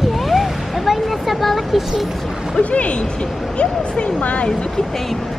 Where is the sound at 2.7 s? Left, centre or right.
Left.